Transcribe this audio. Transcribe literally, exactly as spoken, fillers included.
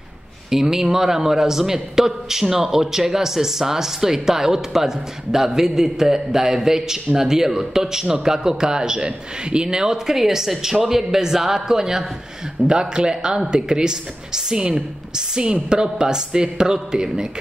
I mi moramo razumjeti točno od čega se sastoji taj otpad, da vidite da je već na djelu. Točno kako kaže. I ne otkrije se čovjek bezakonja, dakle Antikrist, sin, sin propasti, protivnik.